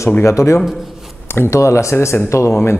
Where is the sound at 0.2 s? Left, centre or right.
Left.